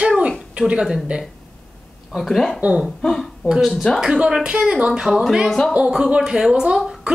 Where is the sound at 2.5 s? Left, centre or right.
Right.